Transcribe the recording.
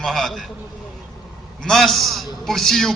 Вимагати. У нас по всій